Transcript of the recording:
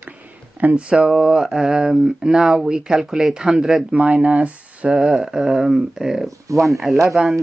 And so now we calculate 100 minus 111.